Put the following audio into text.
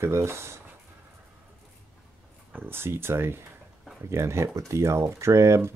Look at this. The seats I again hit with the olive drab.